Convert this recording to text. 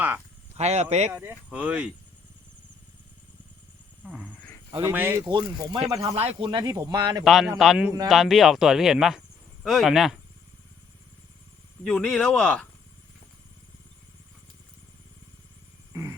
ใครอะเป๊ก เฮ้ย เอาดีๆคุณ ผมไม่มาทำร้ายคุณนะที่ผมมาเนี่ย ตอน ผมไม่ทำร้ายคุณนะ ตอนพี่ออกตรวจพี่เห็นปะ เอ้ย แบบเนี้ย อยู่นี่แล้วเหรอ